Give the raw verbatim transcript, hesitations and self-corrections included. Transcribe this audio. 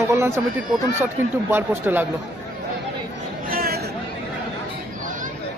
কল্যাণ সমিতির প্রথম শট কিন্তু বার পোস্টে লাগলো।